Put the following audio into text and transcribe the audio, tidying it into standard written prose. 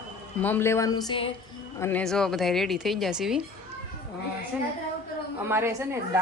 મમ લેવાનું છે અને જો બધા રેડી થઈ ગયા છે એવી છે ને અમારે છે ને.